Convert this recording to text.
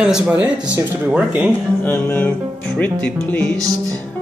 And that's about it. It seems to be working. I'm pretty pleased.